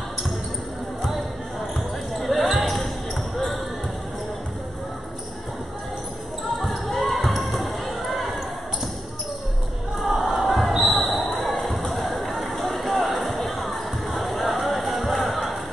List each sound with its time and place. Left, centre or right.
1.0 s basketball bounce: centre
6.6 s basketball bounce: centre
10.0 s crowd: centre
10.4 s basketball bounce: centre
12.7 s music: centre